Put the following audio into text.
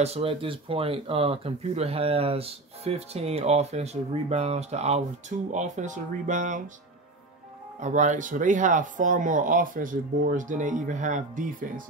So at this point, computer has 15 offensive rebounds to our 2 offensive rebounds. All right, so they have far more offensive boards than they even have defensive.